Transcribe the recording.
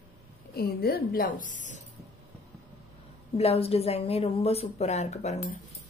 இது blouse. Blouse டிசைனுமே ரொம்ப சூப்பராக இருக்குது பாருங்கள்.